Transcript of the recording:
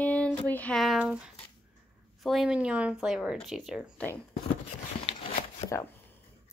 And we have filet mignon flavored cheeser thing. So.